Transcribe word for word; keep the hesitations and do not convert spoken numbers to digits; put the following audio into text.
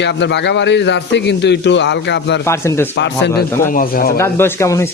আপনার বাঘাবাড়ির জার্সি, কিন্তু একটু হালকা আপনার পার্সেন্টেজ পার্সেন্টেজ কম আছে, হ্যাঁ। দাঁত বয়স কেমন হয়েছে?